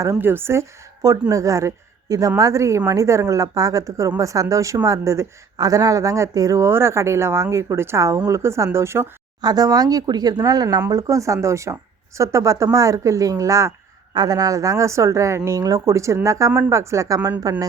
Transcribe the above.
கரும்பு ஜூஸு போட்டுன்னுக்காரு. இந்த மாதிரி மனிதர்களை பார்க்கறதுக்கு ரொம்ப சந்தோஷமாக இருந்தது. அதனால தாங்க தெருவோர கடையில் வாங்கி குடித்தா அவங்களுக்கும் சந்தோஷம், அதை வாங்கி குடிக்கிறதுனால நம்மளுக்கும் சந்தோஷம். சுத்த பத்தமாக இருக்குது இல்லைங்களா? அதனால தாங்க சொல்கிறேன். நீங்களும் குடிச்சிருந்தா கமெண்ட் பாக்ஸில் கமெண்ட் பண்ணுங்க.